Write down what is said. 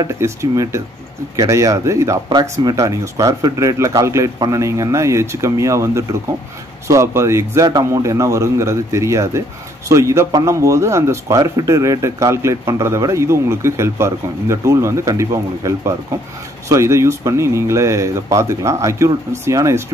Estimate கிடையாது. இது அப்ராக்சிமேட்டாக நீங்கள் ஸ்கொயர் ஃபீட் ரேட்டில் கால்குலேட் பண்ணினீங்கன்னா எச்சு கம்மியாக வந்துட்டுருக்கும். ஸோ அப்போ எக்ஸாக்ட் அமௌண்ட் என்ன வருங்கிறது தெரியாது. ஸோ இதை பண்ணும்போது அந்த square feet rate calculate பண்ணுறதை விட இது உங்களுக்கு ஹெல்ப்பாக இருக்கும். இந்த டூல் வந்து கண்டிப்பாக உங்களுக்கு ஹெல்ப்பாக இருக்கும். ஸோ இதை யூஸ் பண்ணி நீங்களே இதை பார்த்துக்கலாம். அக்யூரஸியான எஸ்டிமேட்.